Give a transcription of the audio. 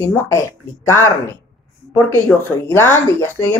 A explicarle, porque yo soy grande, ya estoy.